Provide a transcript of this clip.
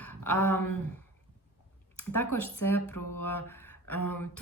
Також це про